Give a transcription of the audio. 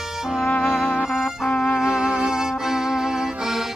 (no speech)